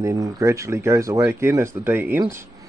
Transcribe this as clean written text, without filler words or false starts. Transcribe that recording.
Then gradually goes away again as the day ends.